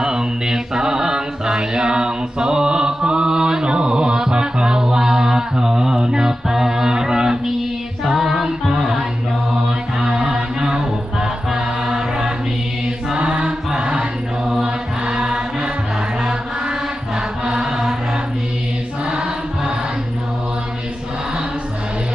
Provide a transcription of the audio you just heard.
Nissaṃsayaṃ so kho no bhagavā dānapāramī sampanno, dāna upapāramī sampanno, dāna paramatthapāramī sampanno, nissaṃsayaṃ